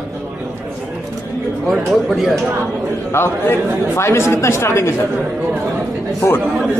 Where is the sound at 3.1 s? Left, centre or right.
Left.